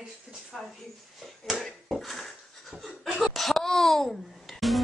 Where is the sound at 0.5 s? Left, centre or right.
Centre.